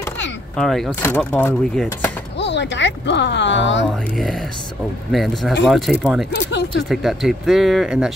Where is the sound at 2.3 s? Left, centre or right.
Left.